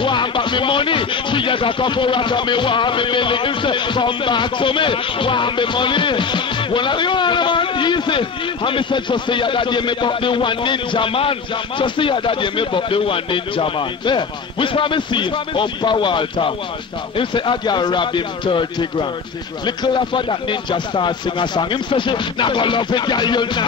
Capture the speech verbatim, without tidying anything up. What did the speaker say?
Want back me money. She just a couple rat me want me billy. Him say, come back to me. Want me money. Well, you want man, easy. And me said, just see that day me buck the one ninja man. Just see that day me buck the one ninja man. Yeah. Which one me see? Up a Walter. Him say, a girl rob him thirty grand. Little after that ninja start sing a song. Him say, she not gonna love it, girl, you not.